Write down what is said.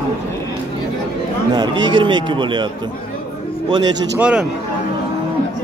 Narigi 22 bo'lyapti. Bu nechinchi qorin?